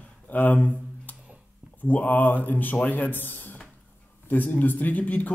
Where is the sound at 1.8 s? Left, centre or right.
Left.